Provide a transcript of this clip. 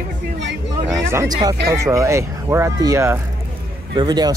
Zontok Cultural. Hey, we're at the Riverdale